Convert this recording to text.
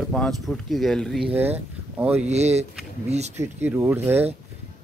5 foot की gallery है और ये 20 फीट की रोड है।